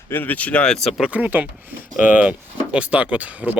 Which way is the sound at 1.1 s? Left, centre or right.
Right.